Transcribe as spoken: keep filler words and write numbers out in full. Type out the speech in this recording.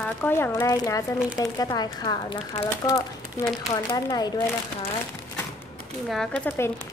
ก็อย่างแรกนะจะมีเป็นกระต่ายขาวนะคะ แล้วก็เงินทอนด้านในด้วยนะคะ นี่นะก็จะเป็น